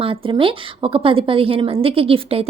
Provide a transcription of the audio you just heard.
మాత్రమే ఒక 10-15 మందికి గిఫ్ట్ అయితే.